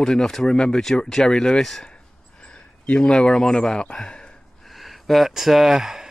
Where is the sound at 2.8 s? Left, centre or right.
Left.